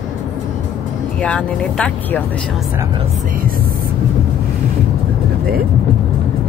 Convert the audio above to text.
E a Nenê tá aqui, ó. Deixa eu mostrar pra vocês. Dá pra ver?